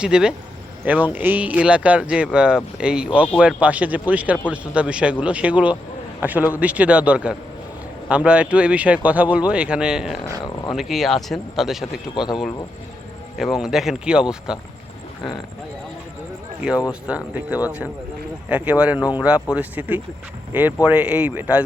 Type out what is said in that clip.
দেবে এবং এই এলাকার যে এই ওয়াকওয়ের পাশে যে পরিষ্কার পরিচ্ছন্নতা বিষয়গুলো, সেগুলো আসলে দৃষ্টি দেওয়া দরকার। আমরা একটু এ বিষয়ে কথা বলবো, এখানে অনেকেই আছেন, তাদের সাথে একটু কথা বলবো। এবং দেখেন কি অবস্থা, হ্যাঁ কি অবস্থা দেখতে পাচ্ছেন, একেবারে নোংরা পরিস্থিতি। এরপরে এই।